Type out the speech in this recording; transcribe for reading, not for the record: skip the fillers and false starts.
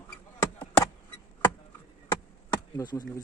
बस बस।